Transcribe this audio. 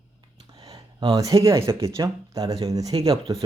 세 개가 있었겠죠? 따라서 여기는 세 개가 붙었을.